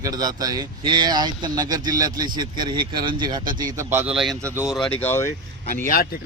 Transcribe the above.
जात आहे. हे आहेत नगर जिल्ह्यातले शेतकरी. हे करंजी घाटाच्या इथं बाजूला यांचं जोरवाडी गाव आहे आणि या ठिकाणी.